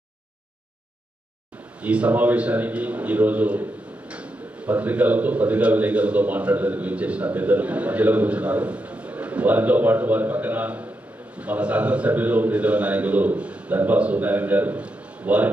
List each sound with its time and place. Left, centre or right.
1.8 s speech: centre